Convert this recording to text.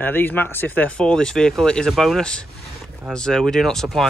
These mats, if they're for this vehicle, it is a bonus, as we do not supply